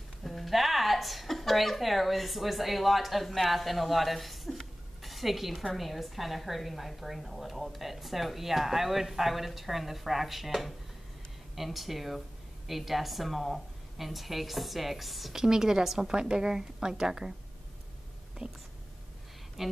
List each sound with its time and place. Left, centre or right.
0.2 s a woman's voice: centre
15.3 s a woman's voice: centre
18.4 s speech: right
19.6 s a woman's voice: centre